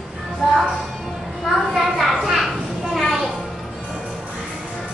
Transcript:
走，猫山杂菜在哪里？